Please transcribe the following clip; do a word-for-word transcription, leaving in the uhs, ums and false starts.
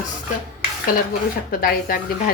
मस्त कलर बघू शकता डाळीचा, अगदी भारी.